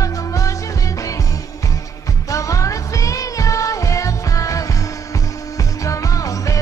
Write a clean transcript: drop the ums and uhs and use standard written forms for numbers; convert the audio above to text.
Locomotion with me. Come on and swing your hips now. Come on, baby.